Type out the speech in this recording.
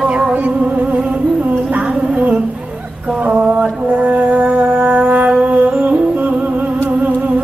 กอดนาง